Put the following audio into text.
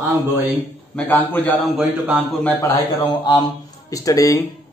I am going, मैं कानपुर जा रहा हूँ, गोइंग टू कानपुर। मैं पढ़ाई कर रहा हूँ, I am studying.